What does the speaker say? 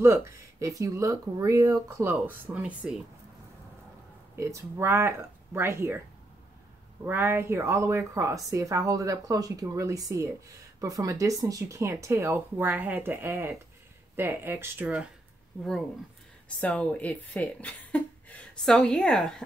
Look, if you look real close, let me see. It's right here. Right here, all the way across. See, if I hold it up close, you can really see it. But from a distance, you can't tell where I had to add that extra room. So it fit. So yeah.